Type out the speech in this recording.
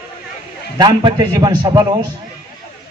दाम्पत्य जीवन सफल होस्।